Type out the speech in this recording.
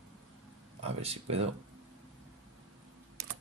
A ver si puedo.